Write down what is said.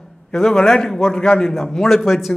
ஏதோ விளையாட்டுக்கு போட்டிருக்கான்னு இல்லை, மூளை பயிற்சி.